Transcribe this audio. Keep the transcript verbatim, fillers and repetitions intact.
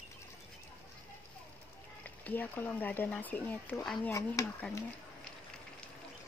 Dia kalau nggak ada nasinya itu anyih-anyih makannya.